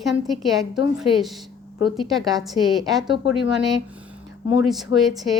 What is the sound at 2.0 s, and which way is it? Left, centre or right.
Speech, centre.